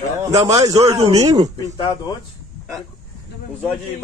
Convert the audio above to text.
Ainda mais hoje, domingo. Pintado ontem. Os olhos de.